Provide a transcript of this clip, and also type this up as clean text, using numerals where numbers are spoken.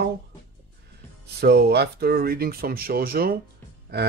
So after reading some shoujo